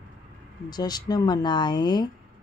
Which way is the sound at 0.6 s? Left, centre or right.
Centre.